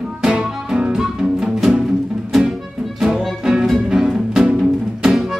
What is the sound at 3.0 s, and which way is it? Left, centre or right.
Music, centre.